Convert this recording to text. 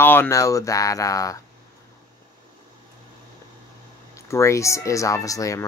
All know that Grace is obviously a